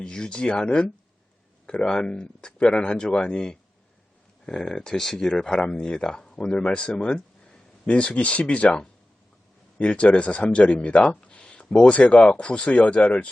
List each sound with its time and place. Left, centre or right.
0.0 s speech: centre